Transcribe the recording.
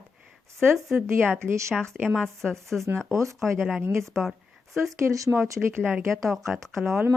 Siz ziddiyatli shaxs emassiz, sizni o'z qoidalaringiz bor. Siz kelishmovchiliklarga toqat qila.